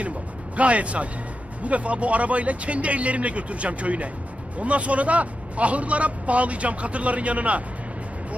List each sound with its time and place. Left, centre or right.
0.6 s a man's voice: right